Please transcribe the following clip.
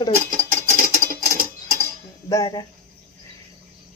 ഇതാരാ?